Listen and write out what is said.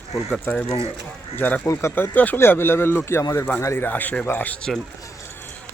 কলকাতায়। এবং যারা কলকাতায় তো আসলে অ্যাভেলেবেল লোকই আমাদের বাঙালিরা আসে বা আসছেন।